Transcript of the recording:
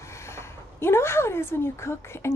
You know how it is when you cook and